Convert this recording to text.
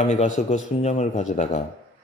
가서 그 숫양을 가져다가.